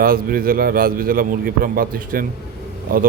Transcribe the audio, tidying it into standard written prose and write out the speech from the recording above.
রাজবাড়ী জেলা মুরগি farm bus stand.